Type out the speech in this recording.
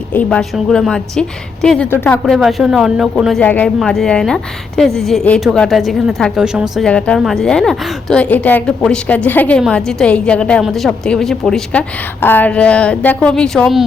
এই বাসনগুলো মাজছি, ঠিক আছে। তো ঠাকুরের বাসন অন্য কোনো জায়গায় মাজা যায় না, ঠিক আছে, যে এই ঠোকাটা যেখানে থাকে ওই সমস্ত জায়গাটা আর মাজা যায় না। তো এটা একটা পরিষ্কার জায়গায় মাজি, তো এই জায়গাটায় আমাদের সবথেকে বেশি পরিষ্কার। আর দেখো আমি সব।